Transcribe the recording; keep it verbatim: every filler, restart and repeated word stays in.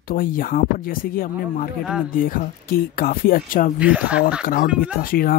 तो भाई यहाँ पर जैसे कि हमने मार्केट में देखा कि काफ़ी अच्छा व्यू था और क्राउड भी था श्री राम।